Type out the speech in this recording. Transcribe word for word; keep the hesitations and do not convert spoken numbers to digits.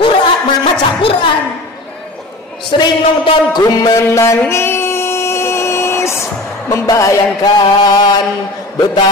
Quran, maca Quran. Sering nonton Ku Menangis Membayangkan betapa.